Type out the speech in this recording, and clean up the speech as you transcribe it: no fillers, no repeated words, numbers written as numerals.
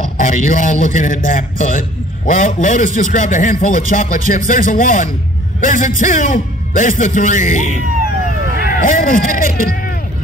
Are you all looking at that putt? Well, Lotus just grabbed a handful of chocolate chips. There's a one. There's a two. There's the three. Oh, hey.